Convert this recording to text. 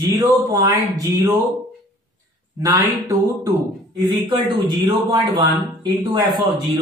0.0922 is equal to 0.1 into f of 0.